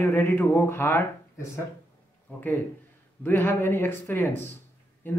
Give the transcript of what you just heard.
You ready to work hard? Yes, sir. Okay. Do you have any experience in